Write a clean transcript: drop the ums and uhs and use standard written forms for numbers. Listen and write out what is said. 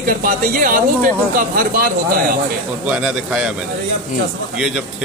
कर पाते, ये आरोप एक उनका बार बार होता है आप पे। उनको आईना दिखाया मैंने, ये जब थे।